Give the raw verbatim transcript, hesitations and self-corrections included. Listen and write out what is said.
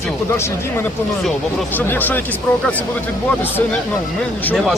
Подальших дій ми не плануємо. Щоб якщо якісь провокації будуть відбуватися, це не, ну, ми нічого не.